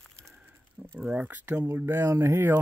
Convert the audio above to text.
Rocks tumbled down the hill.